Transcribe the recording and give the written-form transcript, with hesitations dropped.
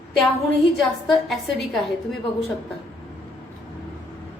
त्याहूनही जास्त ॲसिडिक आहे. तुम्ही बघू शकता.